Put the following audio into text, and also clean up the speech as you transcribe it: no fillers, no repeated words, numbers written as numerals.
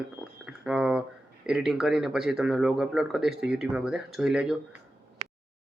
Editing કરીને પછી તમને વ્લોગ અપલોડ કરી દઈશ, તો યુટ્યુબમાં બધા જોઈ લેજો.